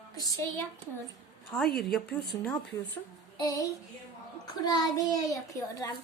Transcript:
Bir şey yapmıyorum. Hayır, yapıyorsun. Ne yapıyorsun? Kurabiye yapıyorum.